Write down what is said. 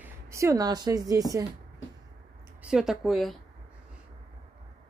Все наше здесь. Все такое.